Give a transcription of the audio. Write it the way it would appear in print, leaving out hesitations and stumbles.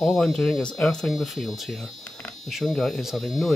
All I'm doing is earthing the field here. The shungite is having no